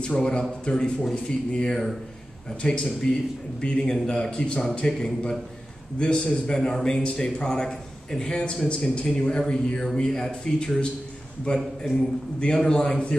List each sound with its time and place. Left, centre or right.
0.0 s a man's voice: left